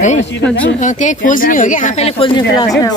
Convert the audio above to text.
है। त्यहीँ खोज्ने हो कि आफैले खोज्ने क्लासमा।